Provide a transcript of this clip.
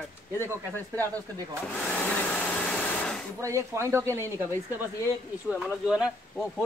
ये देखो कैसा स्प्रे आता है उसका, देखो आप, ये देखो ये पूरा एक पॉइंट होके नहीं निकल रहा। इसके बस ये एक इशू है, मतलब जो है ना वो।